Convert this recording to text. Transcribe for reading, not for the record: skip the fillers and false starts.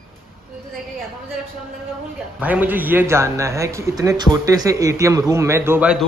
तू तो देखे गया था मुझे रक्षाबंधन का, भूल गया। भाई मुझे ये जानना है कि इतने छोटे से एटीएम रूम में 2 बाय 2।